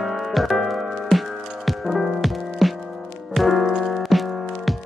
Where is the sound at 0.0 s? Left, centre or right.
Centre.